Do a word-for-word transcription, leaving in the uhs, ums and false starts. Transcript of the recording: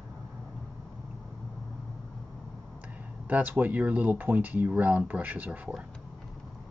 That's what your little pointy round brushes are for.